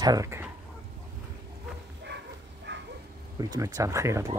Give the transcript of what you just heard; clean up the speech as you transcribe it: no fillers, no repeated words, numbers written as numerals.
يتحرك ويتمتع بخيرات الله.